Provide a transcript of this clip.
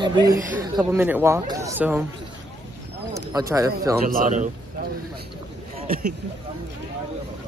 Be a couple minute walk, so I'll try to film some.